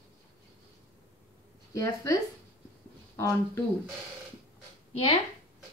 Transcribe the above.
F is onto. ஏன்?